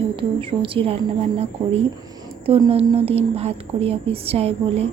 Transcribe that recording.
যেহেতু রোজই রান্না বান্না করি, তো অন্য অন্য দিন ভাত করি অফিস যায় বলে।